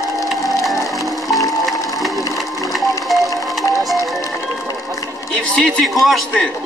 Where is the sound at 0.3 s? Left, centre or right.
Centre.